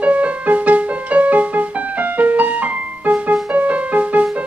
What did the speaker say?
(no speech)